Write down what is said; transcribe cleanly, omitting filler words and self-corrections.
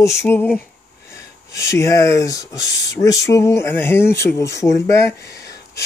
Swivel. She has a wrist swivel and a hinge, so it goes forward and back.